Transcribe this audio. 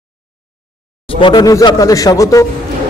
Spotter নিউজে আপনাদের স্বাগত।